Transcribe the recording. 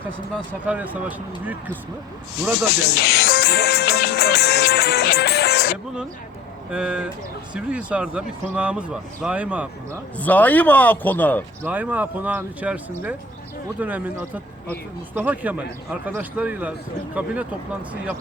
Arkasından Sakarya Savaşı'nın büyük kısmı burada devraldı. Ve bunun Sivrihisar'da bir konağımız var. Zaim Ağa Konağı. Zaim Ağa Konağı. Zaim Ağa Konağı'nın içerisinde o dönemin Mustafa Kemal'in arkadaşlarıyla bir kabine toplantısı.